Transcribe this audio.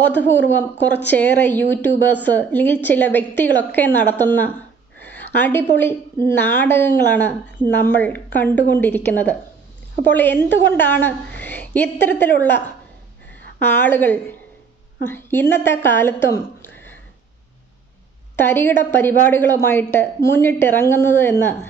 ബോധപൂർവം കുറച്ചേറെ യൂട്യൂബേഴ്സ് അല്ലെങ്കിൽ ചില വ്യക്തികളൊക്കെ നടത്തുന്ന അടിപൊളി നാടകങ്ങളാണ് നമ്മൾ കണ്ടുകൊണ്ടിരിക്കുന്നത്. അപ്പോൾ എന്തുകൊണ്ടാണ് ഇത്തരത്തിലുള്ള ആളുകൾ ഇന്നത്തെ കാലത്തും തരികിട പരിപാടികളുമായിട്ട് മുന്നിട്ടിറങ്ങുന്നത് എന്ന്